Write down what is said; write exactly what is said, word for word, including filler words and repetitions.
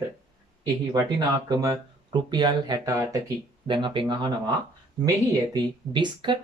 එහි වටිනාකම රුපියල් හැට අටකි. දැන් අපෙන් අහනවා මෙහි ඇති බිස්කට්.